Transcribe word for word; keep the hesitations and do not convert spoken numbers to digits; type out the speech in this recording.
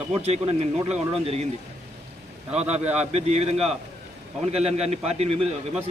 Support చేయకుండా నేను నోట్లుగా ఉండడం జరిగింది. తర్వాత ఆ అభ్యర్థి ఏ విధంగా పవన్ కళ్యాణ్ గారిని, పార్టీని విమర్శ.